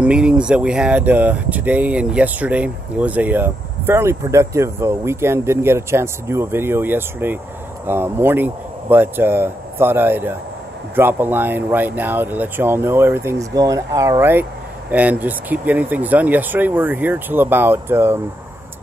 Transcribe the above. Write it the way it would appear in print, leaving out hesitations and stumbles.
Meetings that we had today and yesterday. It was a fairly productive weekend. Didn't get a chance to do a video yesterday morning, but thought I'd drop a line right now to let you all know everything's going all right and just keep getting things done. Yesterday we were here till about